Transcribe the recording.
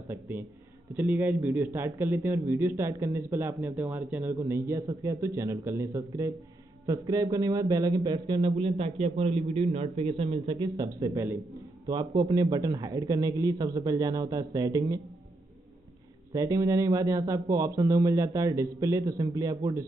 सकते हैं। तो चलिए guys video start कर लेते हैं। और वीडियो स्टार्ट करने से पहले आपने अब तक हमारे चैनल को नहीं किया सब्सक्राइब तो चैनल कर लें सब्सक्राइब। सब्सक्राइब करने के बाद bell icon press करना भूलें ताकि आपको अगली वीडियो नोटिफिकेशन मिल सके सबसे पहले। तो आपको अपने बटन हाइड करने के लिए सबसे पहले जाना होता है सेटिंग में। सेटिंग में जाने के बाद यहाँ से आपको ऑप्शन दो मिल जाता है डिस्प्ले। तो सिंपली आपको